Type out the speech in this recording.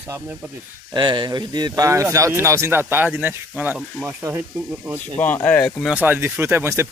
Sabe, né, Patrícia? É, hoje finalzinho da tarde, né? Mas a gente comer uma salada de fruta é bom esse tempo.